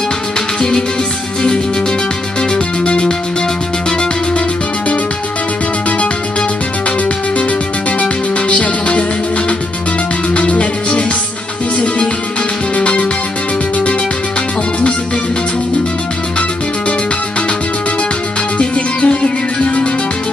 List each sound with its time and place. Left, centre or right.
2.8 s music: left
8.0 s music: left
10.3 s music: left
12.7 s music: left
18.6 s music: left